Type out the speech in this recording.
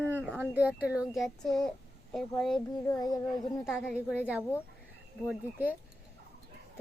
অন্তত একটা লোক যাচ্ছে, এরপরে ভিড় হয়ে যাবে, ওই জন্য তাড়াতাড়ি করে যাব ভোট দিতে।